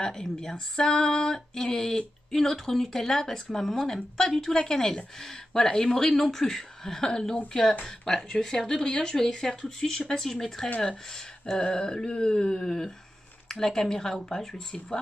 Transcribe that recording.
Aime bien ça. Et une autre Nutella parce que ma maman n'aime pas du tout la cannelle. Voilà, et Maureen non plus. Donc voilà, je vais faire deux brioches, je vais les faire tout de suite. Je sais pas si je mettrai la caméra ou pas, je vais essayer de voir.